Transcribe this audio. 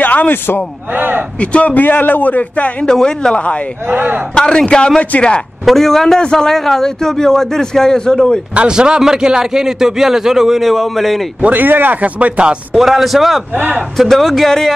Amisom Etoobiyaa la wareegtaa in dhowayd lalahaaye, arrinkaa ma jiraa? War Yugandheesaa laga qaada, Etoobiya waa deriskaaga, soo dhowey. Al-Shabaab markii la arkay in Etoobiya la soo dhoweynayo waa u malaynay. War iyagaa kasbay taas. War Al-Shabaab 7 gaari.